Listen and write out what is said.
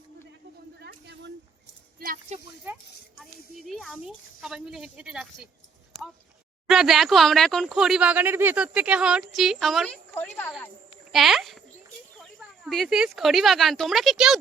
দেখো বন্ধুরা কেমন লাগছে বলবে। আর এই দিদি আমি সবাই মিলে হেঁটে হেঁটে যাচ্ছি। দেখো আমরা এখন খড়ি বাগানের ভেতর থেকে হাঁটছি। আমার খড়ি বাগান, হ্যাঁ, this is খড়ি বাগান। তোমরা কি কেউ